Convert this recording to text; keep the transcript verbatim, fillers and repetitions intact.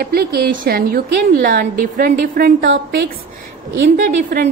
Application you can learn different different topics in the different.